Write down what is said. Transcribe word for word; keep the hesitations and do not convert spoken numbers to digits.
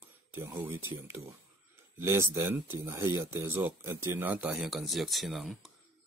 Tiang ho hi thiam tur. Less than tihna hei a te zawk, entir nan tah hian kan ziak chhin ang.